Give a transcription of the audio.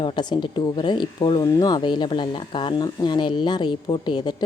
ലോട്ടസിന്റെ tuber ഇപ്പോൾ ഒന്നും available അല്ല. കാരണം ഞാൻ എല്ലാം റീപ്പോർട്ട് ചെയ്തിട്ട്.